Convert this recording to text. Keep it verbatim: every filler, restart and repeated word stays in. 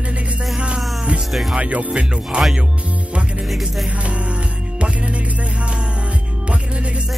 The niggas stay high. We stay high off in Ohio. Why can the niggas stay high? Why can the niggas stay high? Why can the niggas stay